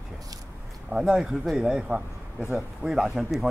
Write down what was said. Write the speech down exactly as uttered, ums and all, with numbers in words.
啊，那以后这一来的话，也是我一打拳，对方。